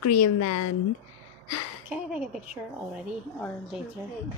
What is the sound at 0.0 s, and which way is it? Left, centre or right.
Speech, left.